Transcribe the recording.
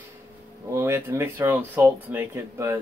Well, we have to mix our own salt to make it, but